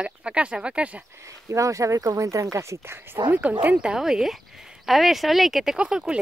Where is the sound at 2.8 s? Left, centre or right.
Right.